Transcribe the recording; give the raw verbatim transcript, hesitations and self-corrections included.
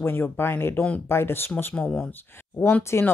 When you're buying it, don't buy the small, small ones. One thing.